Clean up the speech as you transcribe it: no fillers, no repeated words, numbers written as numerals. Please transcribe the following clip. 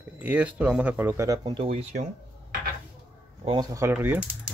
Y esto lo vamos a colocar a punto de ebullición. Vamos a dejarlo hervir.